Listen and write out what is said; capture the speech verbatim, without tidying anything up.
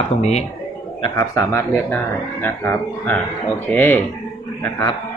ตรงนี้นะครับสามารถเลือกได้นะครับอ่าโอเค นะครับ